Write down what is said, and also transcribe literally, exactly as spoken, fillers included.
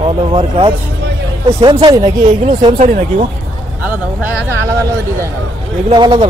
All over কাজ। এই same sari নাকি? এইগুলো সেম শাড়ি নাকি গো? আলাদা, ওখানে আছে আলাদা আলাদা ডিজাইন হবে। এগুলো আলাদা।